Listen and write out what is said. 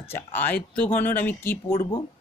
আচ্ছা, আয়তঘনর আমি কি পড়ব?